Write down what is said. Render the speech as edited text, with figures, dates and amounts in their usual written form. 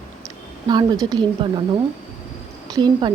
நான்வெஜ்ஜை clean பண்ணணும். Clean பண்ணி.